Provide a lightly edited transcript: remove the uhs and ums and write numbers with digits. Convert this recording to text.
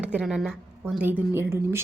ಮಾಡ್ತೀರಾ ನನ್ನ? 1-2 ನಿಮಿಷ.